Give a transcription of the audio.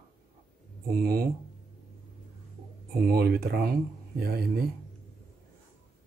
Ungu, ungu lebih terang ya ini.